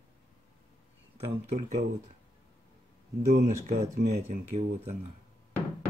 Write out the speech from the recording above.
Там только вот донышко от мятинки, вот она.